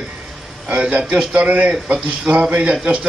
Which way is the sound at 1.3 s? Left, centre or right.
Right.